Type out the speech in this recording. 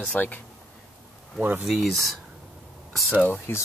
It's like one of these, so he's